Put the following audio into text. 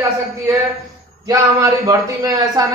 जा सकती है? क्या हमारी भर्ती में ऐसा?